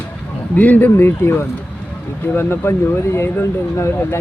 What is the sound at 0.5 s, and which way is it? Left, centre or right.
Speech, left.